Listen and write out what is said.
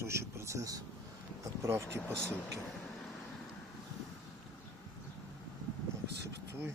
Короче, процесс отправки посылки. Акцептуй.